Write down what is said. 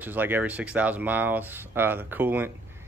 Which is like every 6,000 miles. The coolant.